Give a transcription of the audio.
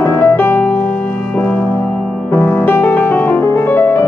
(no speech)